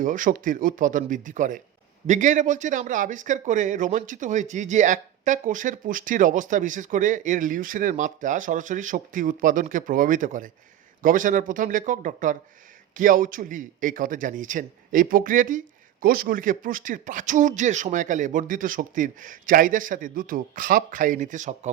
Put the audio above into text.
শক্তির উৎপাদন বৃদ্ধি করে। বিজ্ঞানীরা বলছেন, আমরা আবিষ্কার করে রোমাঞ্চিত হয়েছি যে একটা কোষের পুষ্টির অবস্থা, বিশেষ করে এর লিউসিনের মাত্রা, সরাসরি শক্তি উৎপাদনকে প্রভাবিত করে। গবেষণার প্রথম লেখক ডক্টর কিয়াওচু লি এই কথা জানিয়েছেন। এই প্রক্রিয়াটি কোষগুলিকে পুষ্টির প্রাচুর্যের সময়কালে বর্ধিত শক্তির চাহিদার সাথে দ্রুত খাপ খাইয়ে নিতে সক্ষম।